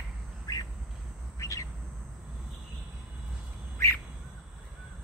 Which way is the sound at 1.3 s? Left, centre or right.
Left.